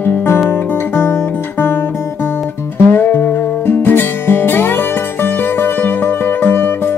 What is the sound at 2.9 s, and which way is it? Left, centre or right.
Music, left.